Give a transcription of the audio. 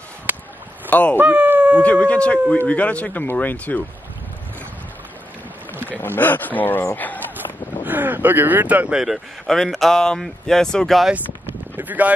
Oh, we can check. We gotta check the moraine too. Okay. Maybe tomorrow. Okay, we'll talk later. I mean, yeah. So guys, if you guys.